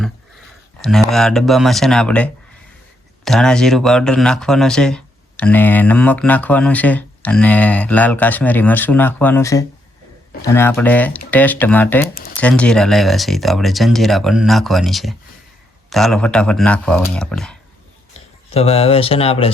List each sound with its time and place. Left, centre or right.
0.8 s speech: centre
18.5 s speech: centre